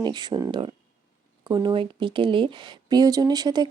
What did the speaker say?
অনেক সুন্দর। কোনো এক বিকেলে প্রিয়জনের সাথে।